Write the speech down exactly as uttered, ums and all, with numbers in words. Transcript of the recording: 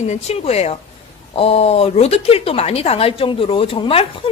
있는 친구예요. 어, 로드킬도 많이 당할 정도로 정말 흔